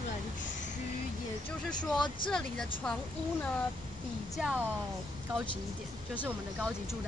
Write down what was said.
人区，也就是说这里的船屋呢比较高级一点，就是我们的高级住宅。